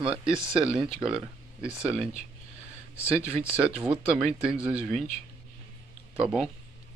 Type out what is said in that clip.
Excelente, galera. Excelente. 127 volts também tem 220, tá bom?